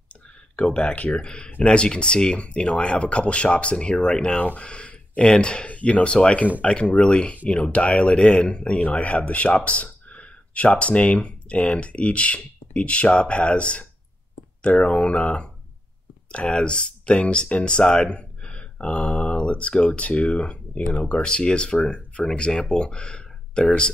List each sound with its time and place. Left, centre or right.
0.6 s speech: left
4.6 s a sound: left
5.3 s speech: left
5.7 s speech: left
8.7 s speech: left